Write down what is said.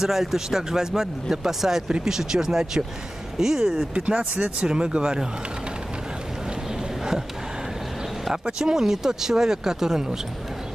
Израиль точно так же возьмет, да посадит, припишет черт знает что. И 15 лет тюрьмы, говорю. А почему не тот человек, который нужен?